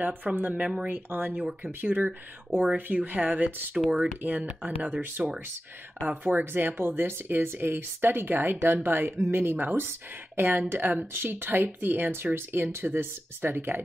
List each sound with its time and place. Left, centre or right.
0.0 s speech: right
2.5 s speech: right
2.9 s speech: right
3.7 s speech: centre
5.2 s speech: centre
6.2 s speech: right